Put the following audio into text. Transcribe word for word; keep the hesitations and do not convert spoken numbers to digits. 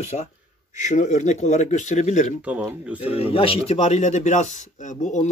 Şunu örnek olarak gösterebilirim. Tamam, gösterelim. Ee, yaş abi. itibariyle de biraz e, bu.